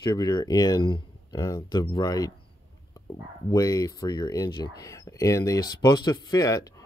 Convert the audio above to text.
Distributor in the right way for your engine, and they are supposed to fit.